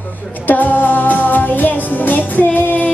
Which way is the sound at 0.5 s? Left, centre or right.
Left.